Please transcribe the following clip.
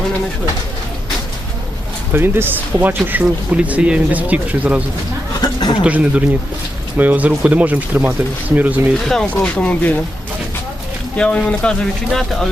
Ви не знайшли. Та він десь побачив, що поліція є, він десь втік щось зразу. Ми ж теж не дурні. Ми його за руку не можемо ж тримати, самі розумієте. Там коло автомобіля. Я вам йому не кажу відчиняти, але.